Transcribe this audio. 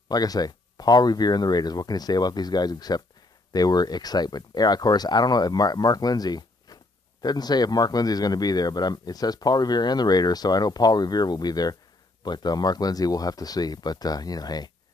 Like I say, Paul Revere and the Raiders. What can you say about these guys except they were excitement? Of course, I don't know if Mark Lindsay doesn't say if Mark Lindsay is going to be there, but it says Paul Revere and the Raiders, so I know Paul Revere will be there. But Mark Lindsay we'll have to see. But, you know, hey.